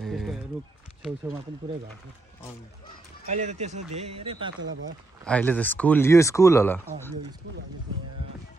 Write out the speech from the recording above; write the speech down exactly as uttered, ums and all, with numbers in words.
त्यसको रुख छेउछेउमा पनि पुरै घर थियो। अहिले त त्यसो धेरै पातला भयो। अहिले त स्कुल, यो स्कुल होला। अँ, यो स्कुल। अहिले चाहिँ यहाँ।